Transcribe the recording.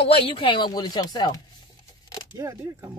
Way you came up with it yourself. Yeah, I did come